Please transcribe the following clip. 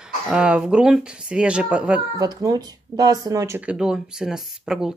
В грунт свежий воткнуть. Да, сыночек, иду, сына с прогулки.